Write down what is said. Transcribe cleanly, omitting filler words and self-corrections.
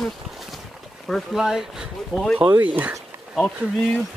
First Light, Hoyt, Ultraview.